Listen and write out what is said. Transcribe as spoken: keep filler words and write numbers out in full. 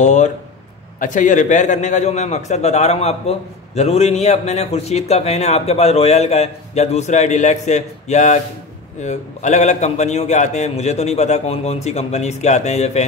और अच्छा, ये रिपेयर करने का जो मैं मकसद बता रहा हूँ आपको, ज़रूरी नहीं है अब मैंने खुर्शीद का फ़ैन है, आपके पास रॉयल का है या दूसरा है डिलैक्स है या अलग अलग कंपनियों के आते हैं, मुझे तो नहीं पता कौन कौन सी कंपनीज़ के आते हैं ये फ़ैन।